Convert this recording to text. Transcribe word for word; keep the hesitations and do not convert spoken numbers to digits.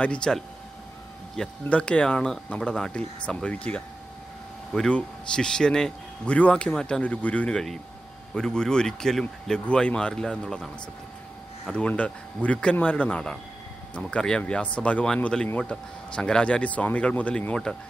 വിചാരിച്ചാൽ എന്തൊക്കെയാണ് നമ്മുടെ നാട്ടിൽ സംഭവിക്കുക? ഒരു ശിഷ്യനെ ഗുരുവാക്കി മാറ്റാൻ ഒരു ഗുരുവിന് കഴിയും. ഒരു ഗുരു ഒരിക്കലും ലഘുവായി മാറില്ല എന്നുള്ളതാണ് സത്യം. അതുകൊണ്ട് ഗുരുക്കന്മാരുടെ നാടാണ്. നമുക്കറിയാം, വ്യാസഭഗവാൻ മുതൽ ഇങ്ങോട്ട്, ശങ്കരാചാര്യ സ്വാമികൾ മുതൽ ഇങ്ങോട്ട്.